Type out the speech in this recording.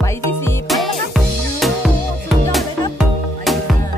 ใบที่สี่ไปแล้วครับโอ้สุดยอดเลยครับใบที่สี่